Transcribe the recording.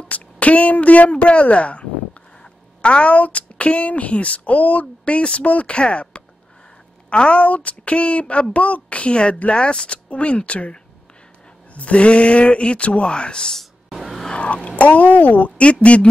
Came the umbrella. Out came his old baseball cap. Out came a book he had last winter. There it was. Oh, it did.